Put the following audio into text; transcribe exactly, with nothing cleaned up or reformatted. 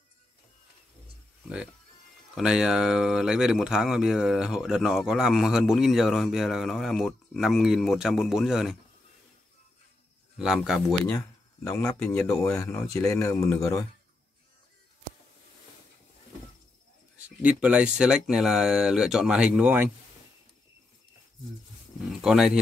Đấy. Con này uh, lấy về được một tháng rồi, bây giờ đợt nọ có làm hơn bốn nghìn giờ rồi, bây giờ là nó là một năm nghìn một trăm bốn mươi bốn giờ này. Làm cả buổi nhá. Đóng nắp thì nhiệt độ nó chỉ lên một nửa thôi. Display select này là lựa chọn màn hình đúng không anh? Ừ. Con này thì